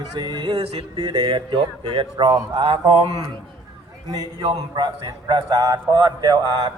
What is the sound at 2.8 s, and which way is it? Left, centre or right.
A man's voice, right.